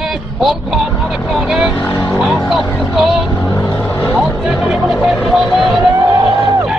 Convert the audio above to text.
Hold kameraene klare. Her satses det. Alt er nå i og det går.